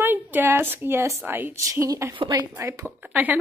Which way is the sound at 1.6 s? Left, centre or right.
Right.